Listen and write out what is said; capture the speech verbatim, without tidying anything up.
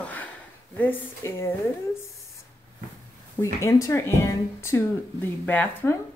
This is, we enter into the bathroom.